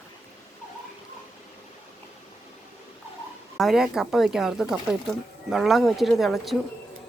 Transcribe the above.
അവരെ കപ്പ വയ്ക്കാൻ ഓർത്തു. കപ്പ ഇപ്പം വെള്ളമൊക്കെ വെച്ചിട്ട് തിളച്ചു.